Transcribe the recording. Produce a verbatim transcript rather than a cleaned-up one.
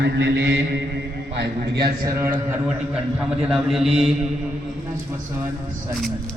जोडलेले, पाय गुडघ्यात सरळ, हनुवटी कंठामध्ये लावलेली. पुन्हा श्वसन संथ.